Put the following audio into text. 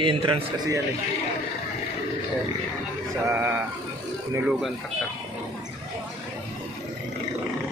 Entrance kasi yan eh. Yan, sa Hinulugang Taktak.